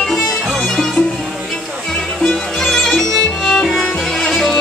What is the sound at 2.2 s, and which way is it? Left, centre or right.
Music, centre.